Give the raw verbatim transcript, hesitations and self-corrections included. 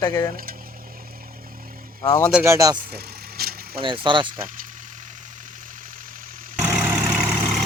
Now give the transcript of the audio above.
কে জানে। আমাদের গাড়িটা আসছে, মানে স্বরাজটা।